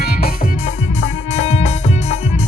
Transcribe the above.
(no speech)